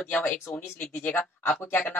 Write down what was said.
दिया हुआ 119 लिख दीजिएगा। आपको क्या करना।